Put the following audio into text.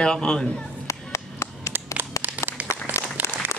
Our home.